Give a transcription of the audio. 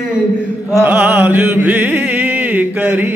आज भी करीब।